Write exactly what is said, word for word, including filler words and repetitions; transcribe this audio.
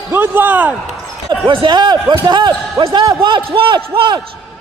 Good one! Where's the help? Where's the help? Where's the help? Watch, watch, watch!